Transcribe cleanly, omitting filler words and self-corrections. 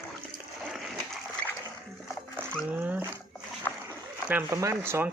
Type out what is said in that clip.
น้ำประมาณ 2